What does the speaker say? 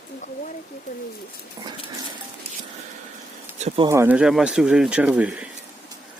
Мухомори тільки не їсти. Це погано, вже маслюк, вже він червивий.